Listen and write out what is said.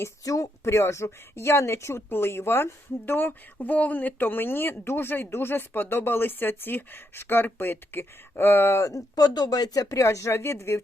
Цю пряжу. Я не чутлива до вовни, то мені дуже й дуже сподобалися ці шкарпетки. Подобається пряжа від.